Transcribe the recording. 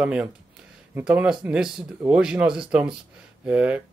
Então, hoje nós estamos